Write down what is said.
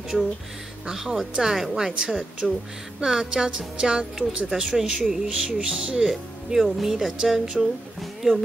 珠，然后在外侧珠。那加珠子的顺序依序是6咪的珍珠，6。